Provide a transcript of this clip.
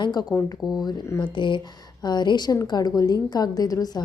ಅಕೌಂಟ್ಗೂ ಮತ್ತು ration ಕಾರ್ಡ್ಗೂ link ಆಗದೇ ಇದ್ದರೂ ಸಹ.